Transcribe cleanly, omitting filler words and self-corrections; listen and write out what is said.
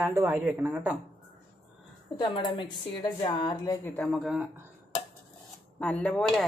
രണ്ട് വാരി വെക്കണം കേട്ടോ. എന്നിട്ട് നമ്മുടെ മിക്സിയുടെ ജാറിലേക്കിട്ട് നമുക്ക് നല്ലപോലെ.